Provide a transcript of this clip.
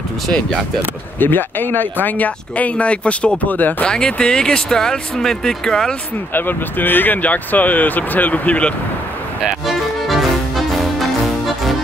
Du ser en jagt, Albert. Jamen, jeg aner ikke, drenge, jeg aner ikke, hvor stor på det er. Drenge, det er ikke størrelsen, men det er gørelsen. Albert, hvis det ikke er en jagt, så betaler du p-billet. Ja.